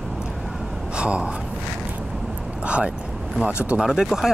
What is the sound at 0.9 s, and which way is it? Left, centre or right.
Speech, right.